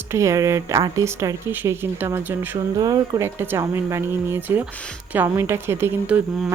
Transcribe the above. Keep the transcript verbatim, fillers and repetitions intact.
Hair artist আর কি, সে কিন্তু আমার জন্য সুন্দর করে একটা চাউমিন বানিয়ে নিয়েছিল। চাউমিনটা খেতে কিন্তু।